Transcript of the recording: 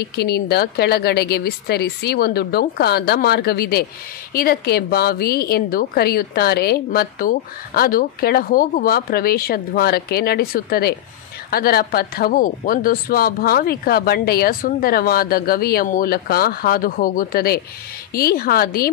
ದಿಕ್ಕಿನಿಂದ ಕೆಳಗಡೆಗೆ ವಿಸ್ತರಿಸಿ ಒಂದು ಡೊಂಕಾದ ಮಾರ್ಗವಿದೆ. ಇದಕ್ಕೆ ಬಾವಿ ಎಂದು ಕರೆಯುತ್ತಾರೆ ಮತ್ತು ಅದು ಕೆಳಹೋಗುವ ಪ್ರವೇಶದ್ವಾರಕ್ಕೆ ನಡೆಸುತ್ತದೆ. ಅದರ ಪಥವು ಒಂದು ಸ್ವಾಭಾವಿಕ ಬಂಡೆಯ ಸುಂದರವಾದ ಗವಿಯ ಮೂಲಕ ಹಾದು ಹೋಗುತ್ತದೆ. ಈ ಹಾದಿ.